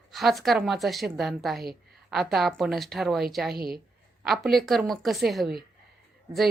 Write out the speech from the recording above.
हाच कर्माचा सिद्धांत आहे. आता आपणच ठरवायचे आहे आपले कर्म कसे हवे.